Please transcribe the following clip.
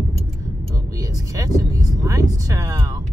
Oh, we is catching these lights, child.